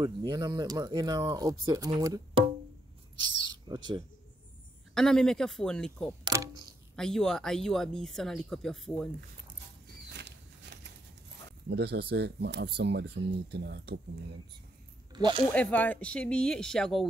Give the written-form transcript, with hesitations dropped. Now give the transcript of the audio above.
You know, make me in a upset mood. Watch it. And I may make your phone lick up. Are you a be son and lick up your phone? I just say I have somebody for meet in a couple minutes. Well, whoever she be, she a go.